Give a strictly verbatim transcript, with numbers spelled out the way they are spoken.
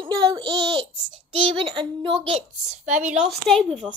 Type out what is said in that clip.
No, it's Demon and Nugget's very last day with us.